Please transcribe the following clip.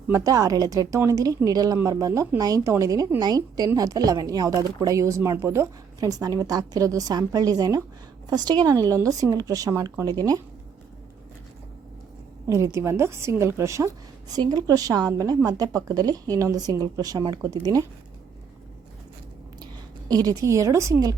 ಮತ್ತು 6 ಎಳೆ ಥ್ರೆಡ್ ತೊಗೊಂಡಿದ್ದೀನಿ. ನೀಡಲ್ ನಂಬರ್ ಬಂದು 9 ತೊಗೊಂಡಿದ್ದೀನಿ. 9, 10 ಅಥವಾ 11 ಯಾವುದಾದ್ರೂ ಕೂಡ ಯೂಸ್ ಮಾಡ್ಬೋದು. ಫ್ರೆಂಡ್ಸ್, ನಾನಿವತ್ತು ಹಾಕ್ತಿರೋದು ಸ್ಯಾಂಪಲ್ ಡಿಸೈನು. ಫಸ್ಟಿಗೆ ನಾನು ಇಲ್ಲೊಂದು ಸಿಂಗಲ್ ಕ್ರೋಶ ಮಾಡ್ಕೊಂಡಿದ್ದೀನಿ. ಈ ರೀತಿ ಒಂದು single crochet. Single crochet ಆದಮೇಲೆ ಮತ್ತೆ ಪಕ್ಕದಲ್ಲಿ ಇನ್ನೊಂದು ಸಿಂಗಲ್ ಕ್ರೋಶ ಮಾಡ್ಕೋತಿದ್ದೀನಿ. ಈ ರೀತಿ ಎರಡು ಸಿಂಗಲ್.